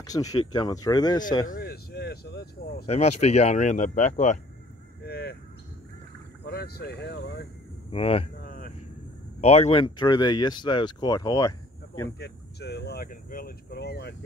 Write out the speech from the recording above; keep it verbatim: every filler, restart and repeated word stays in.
And shit coming through there, so yeah, there is, yeah, so that's why I was they must be going around that back way. Yeah. I don't see how though. No. No. I went through there yesterday, it was quite high. I might get to Largan Village, but I won't.